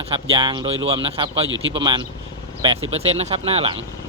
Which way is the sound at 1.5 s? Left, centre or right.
Right.